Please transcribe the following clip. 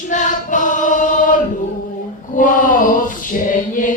Na polu kłos się nie.